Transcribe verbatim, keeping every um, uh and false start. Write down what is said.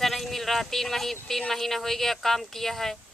नहीं मिल रहा। तीन महीने तीन महीना हो गया काम किया है।